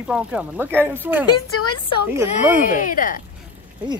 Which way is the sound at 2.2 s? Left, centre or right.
Centre.